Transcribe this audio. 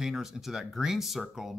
Containers into that green circle.